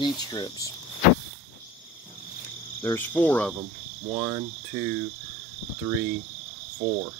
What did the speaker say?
Heat strips. There's four of them. 1, 2, 3, 4.